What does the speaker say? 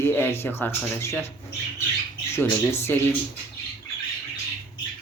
Erkek arkadaşlar. Şöyle göstereyim.